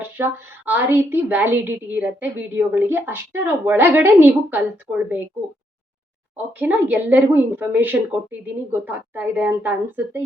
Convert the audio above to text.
ವರ್ಷ ಆ ರೀತಿ ವ್ಯಾಲಿಡಿಟಿ ಇರುತ್ತೆ ವಿಡಿಯೋಗಳಿಗೆ. ಅಷ್ಟರ ಒಳಗಡೆ ನೀವು ಕಲ್ತ್ಕೊಳ್ಬೇಕು, ಓಕೆನಾ? ಎಲ್ಲರಿಗೂ ಇನ್ಫಾರ್ಮೇಷನ್ ಕೊಟ್ಟಿದ್ದೀನಿ, ಗೊತ್ತಾಗ್ತಾ ಇದೆ ಅಂತ ಅನಿಸುತ್ತೆ.